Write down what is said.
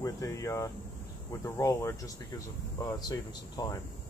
With the roller, just because of saving some time.